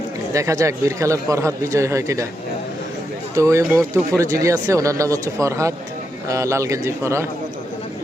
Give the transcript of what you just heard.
দেখা যাক বীরখালের ফরহাদ বিজয় হয় কিনা। তো এই মুহূর্তে উপরে যিনি আছে ওনার নাম হচ্ছে ফরহাদ, লাল গেঞ্জি পরা।